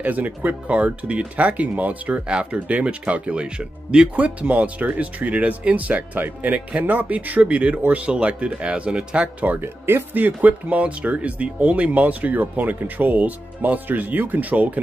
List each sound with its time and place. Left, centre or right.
0.0 s speech: right
0.7 s speech: right
4.1 s speech: right
9.5 s speech: right